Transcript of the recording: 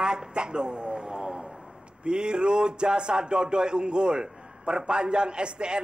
Baca dong. Biro Jasa Dodoy Unggul, perpanjang STN.